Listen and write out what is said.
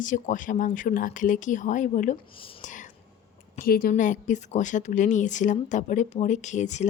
যে কষা মাংস না খেলে কি হয় বলো? সেই জন্য এক পিস কষা তুলে নিয়েছিলাম, তারপরে পরে খেয়েছিলাম।